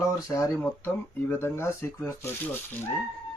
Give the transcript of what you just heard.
Over sari మొత్తం ఈ విధంగా సీక్వెన్స్ తోటి వస్తుంది.